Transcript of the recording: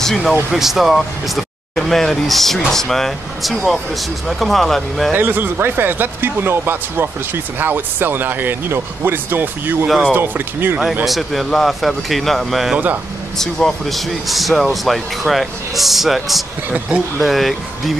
You know, Big Star is the man of these streets, man. Too Raw for the Streets, man. Come holler at me, man. Hey, listen, right fast. Let the people know about Too Raw for the Streets and how it's selling out here and, you know, what it's doing for you and what it's doing for the community, I ain't gonna sit there and lie, fabricate nothing, man. No doubt. Too Raw for the Streets sells like crack, sex, and bootleg